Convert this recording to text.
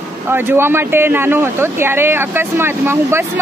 જોવા માટે નાનો હતો ત્યારે અકસ્માતમાં હું બસમાં.